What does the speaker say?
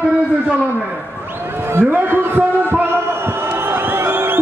Birêz Öcalan heye. Ji we Kurdistanên.